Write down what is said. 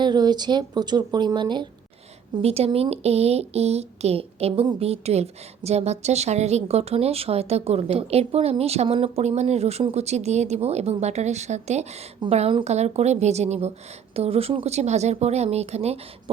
রয়েছে প্রচুর পরিমাণে vitamin A, E, K এবং B12, যা বাচ্চার শারীরিক গঠনে সহায়তা করবে। তো এরপর আমি সামান্য পরিমাণে রসুন কুচি দিয়ে দিব এবং বাটারের সাথে ব্রাউন কালার করে ভেজে নিব। তো রসুন কুচি ভাজার পরে আমি এখানে